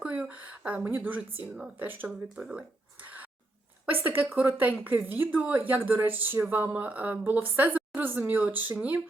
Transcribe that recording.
Мені дуже цінно те, що ви відповіли. Ось таке коротеньке відео. Як, до речі, вам було все зрозуміло чи ні?